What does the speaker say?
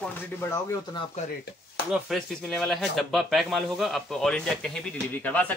Quantity बढ़ाओगे उतना आपका rate. पूरा फ्रेश पीस मिलने वाला है, डब्बा पैक माल होगा, आप ऑल इंडिया कहीं भी डिलीवरी करवा सकते।